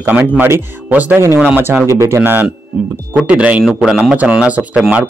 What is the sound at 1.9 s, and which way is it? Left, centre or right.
Speech, right.